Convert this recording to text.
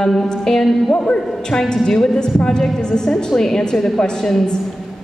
And what we're trying to do with this project is essentially answer the questions,